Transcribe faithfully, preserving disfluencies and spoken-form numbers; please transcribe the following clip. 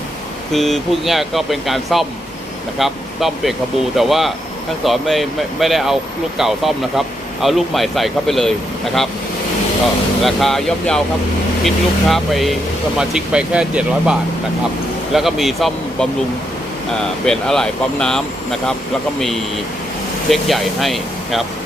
คือพูดง่ายๆก็เป็นการซ่อมนะครับซ่อมเปลี่ยนคาบู แต่ว่าช่างสอนไม่ไม่ไม่ได้เอาลูกเก่าซ่อมนะครับ เอาลูกใหม่ใส่เข้าไปเลยนะครับ ก็ราคาย่อมเยาครับคิดลูกค้าไปสมาชิกไปแค่ เจ็ดร้อย บาทนะครับ แล้วก็มีซ่อมบำรุงอ่าเปลี่ยนอะไหล่ปั๊มน้ำนะครับ แล้วก็มี เช็คใหญ่ให้ครับ